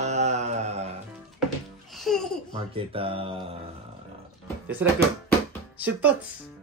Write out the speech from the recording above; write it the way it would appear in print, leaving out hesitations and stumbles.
負けた。じゃあセラ君出発。